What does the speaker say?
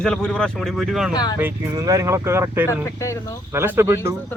ചിലപ്പോ ഒരു പ്രാവശ്യം കൂടി പോയിട്ട് കാണും. മേക്കിങ്ങും കാര്യങ്ങളൊക്കെ കറക്റ്റ് ആയിരുന്നു, നല്ല ഇഷ്ടപ്പെട്ടു.